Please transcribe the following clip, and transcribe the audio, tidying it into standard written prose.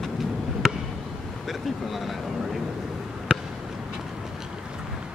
Where the 3-point line at already?